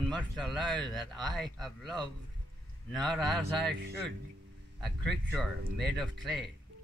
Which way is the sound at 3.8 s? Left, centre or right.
Right.